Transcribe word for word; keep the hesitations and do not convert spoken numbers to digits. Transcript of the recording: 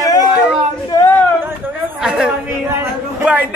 No. Boy.